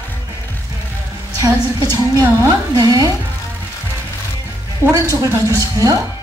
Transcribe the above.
자연스럽게 정면, 네. 오른쪽을 봐주시고요.